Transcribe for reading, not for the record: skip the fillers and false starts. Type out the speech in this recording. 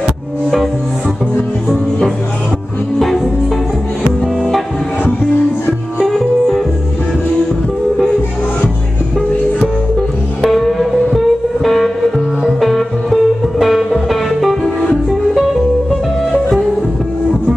(no speech)